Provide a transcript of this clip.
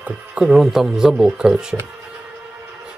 Как же он там забыл, короче.